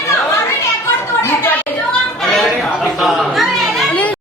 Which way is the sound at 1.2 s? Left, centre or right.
Left.